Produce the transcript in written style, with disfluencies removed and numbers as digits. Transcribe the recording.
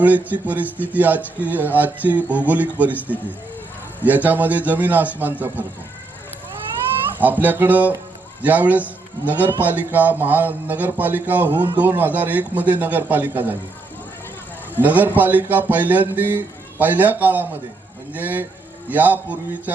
त्यावेळेची परिस्थिती, आजची भौगोलिक परिस्थिती याच्यामध्ये जमीन आसमानचा फरक आहे. आपल्याकडं ज्यावेळेस नगरपालिका, महानगरपालिका होऊन 2001मध्ये नगरपालिका झाली. नगरपालिका पहिल्यांदी पहिल्या काळामध्ये म्हणजे यापूर्वीच्या.